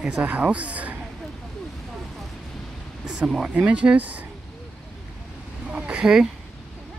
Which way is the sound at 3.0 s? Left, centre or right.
Centre.